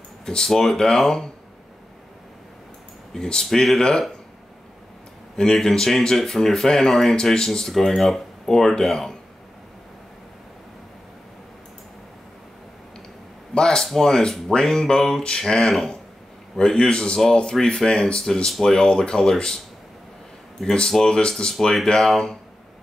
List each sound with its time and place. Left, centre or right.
0.2 s speech: centre
3.2 s speech: centre
5.3 s speech: centre
13.6 s speech: centre
16.5 s speech: centre
20.6 s speech: centre